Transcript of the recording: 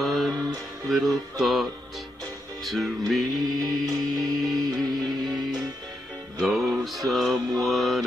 One little thought to me, though someone.